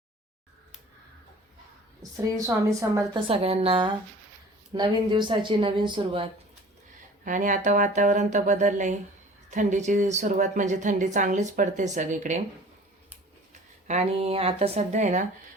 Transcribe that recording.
श्री स्वामी समर्थ सगळ्यांना. नवीन दिवसाची नवीन सुरुवात आणि आता वातावरण तर बदललंय. थंडीची सुरुवात म्हणजे थंडी चांगलीच पडते सगळीकडे. आणि आता सध्या आहे ना.